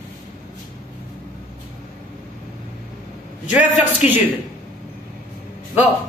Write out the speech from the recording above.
Je vais faire ce que je veux. Bon.